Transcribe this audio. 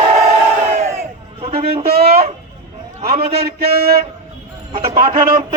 শুধুবৃন্দ, আমাদেরকে মাঠে নামতে।